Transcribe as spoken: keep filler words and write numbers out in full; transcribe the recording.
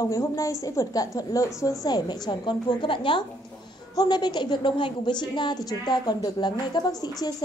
Ngày hôm nay sẽ vượt cạn thuận lợi, suôn sẻ, mẹ tròn con vuông các bạn nhé. Hôm nay bên cạnh việc đồng hành cùng với chị Na thì chúng ta còn được lắng nghe các bác sĩ chia sẻ.